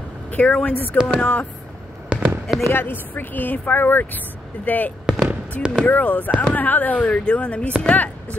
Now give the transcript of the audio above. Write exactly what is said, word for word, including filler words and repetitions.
Carowinds is going off, and they got these freaking fireworks that do murals. I don't know how the hell they're doing them. You see that? There's